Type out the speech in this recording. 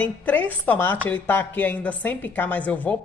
Tem 3 tomates, ele tá aqui ainda sem picar, mas eu vou